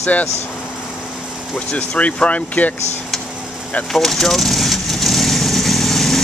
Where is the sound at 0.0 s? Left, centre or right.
Left.